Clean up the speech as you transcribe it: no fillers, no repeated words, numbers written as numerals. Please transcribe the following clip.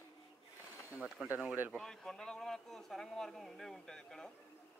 నేను పట్టుకుంటాను, కూడా వెళ్ళిపో. ఈ కొండలో కూడా మనకు సొరంగ మార్గం ఉండే ఉంటుంది ఇక్కడ.